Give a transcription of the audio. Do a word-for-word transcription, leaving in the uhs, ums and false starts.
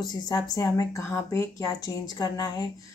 उस हिसाब से हमें कहाँ पे क्या चेंज करना है।